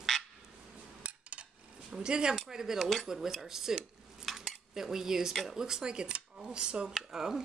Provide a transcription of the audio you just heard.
We did have quite a bit of liquid with our soup that we used, but it looks like it's all soaked up.